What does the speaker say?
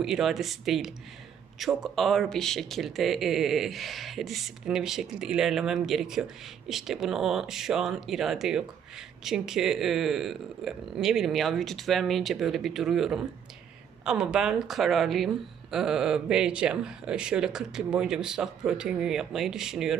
İradesi değil. Çok ağır bir şekilde, disiplinli bir şekilde ilerlemem gerekiyor. İşte bunu şu an irade yok. Çünkü ne bileyim ya, vücut vermeyince böyle bir duruyorum. Ama ben kararlıyım. Vereceğim. Şöyle 40 gün boyunca bir saf protein günü yapmayı düşünüyorum.